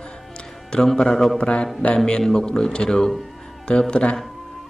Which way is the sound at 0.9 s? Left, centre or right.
Centre.